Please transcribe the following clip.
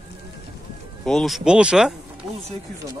Болуш, а? Болуш 210.